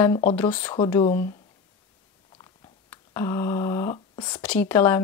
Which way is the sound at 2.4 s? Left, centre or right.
Centre.